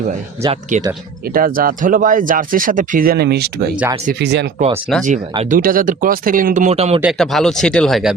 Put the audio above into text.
ভাই। জাত কি এটার? এটা জাত হলো ভাই জার্সির সাথে ফ্রিজিয়ানে মিক্সড ভাই। Jersey Friesian cross না? জি ভাই। আর দুইটা জাতের ক্রস থাকলে কিন্তু মোটামুটি একটা ভালো সেটেল হয়।